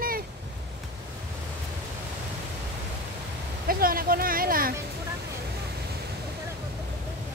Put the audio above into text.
Wis lho nek kono ae lah.